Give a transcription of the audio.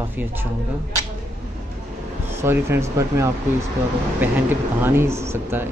काफ़ी अच्छा होगा। Sorry friends, but मैं आपको इसको पहन के बता नहीं सकता।